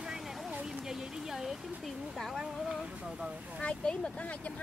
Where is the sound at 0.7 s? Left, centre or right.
Centre.